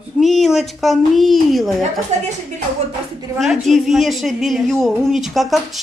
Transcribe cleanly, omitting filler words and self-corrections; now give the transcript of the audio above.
Милочка, милая. Я пошла вешать белье, вот просто переворачиваю. Иди вешай белье, умничка, как.